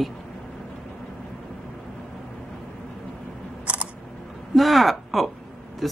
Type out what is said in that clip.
Nah. Oh, this.